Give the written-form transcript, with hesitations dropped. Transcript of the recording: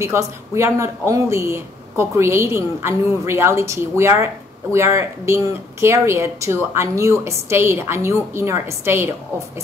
Because we are not only co-creating a new reality, we are being carried to a new state, a new inner state of